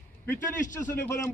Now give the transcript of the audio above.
Bütün işçi sınıfının.